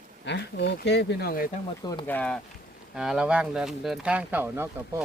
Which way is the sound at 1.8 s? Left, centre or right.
Centre.